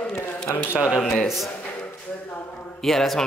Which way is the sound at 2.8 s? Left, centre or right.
Centre.